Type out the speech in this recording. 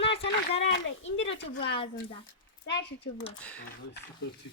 Bunlar sana zararlı. İndir o çubuğu ağzından. Ver şu çubuğu.